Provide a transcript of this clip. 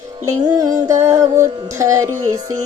ಲಿಂಗ ಉದ್ಧರಿಸಿ.